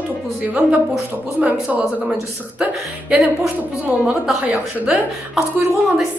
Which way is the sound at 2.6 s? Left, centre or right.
Centre.